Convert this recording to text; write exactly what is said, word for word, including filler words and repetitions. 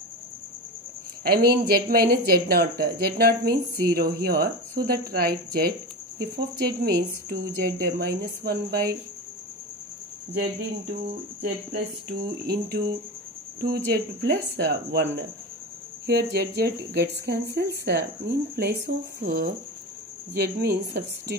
I mean z minus z naught. Z naught means zero here. So that write z. F of z means two z minus one by z into z plus two into two z plus one. Here z z gets cancels. In place of z means substitute.